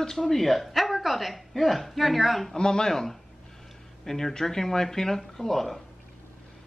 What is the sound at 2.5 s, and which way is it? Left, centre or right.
Speech, centre.